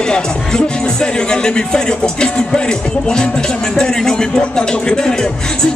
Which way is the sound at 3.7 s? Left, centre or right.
Centre.